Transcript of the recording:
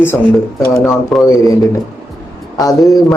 ഉണ്ട് non pro വേരിയൻറ്റിന്. അത്.